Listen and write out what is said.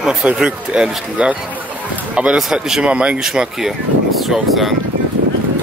Mal verrückt, ehrlich gesagt. Aber das ist halt nicht immer mein Geschmack hier, muss ich auch sagen.